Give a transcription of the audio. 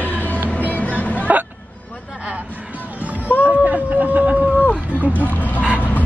What the F?